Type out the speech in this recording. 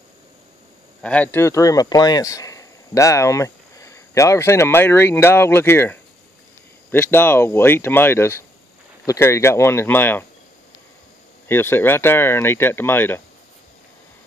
I had two or three of my plants die on me. Y'all ever seen a tomato eating dog? Look here. This dog will eat tomatoes. Look here, he's got one in his mouth. He'll sit right there and eat that tomato.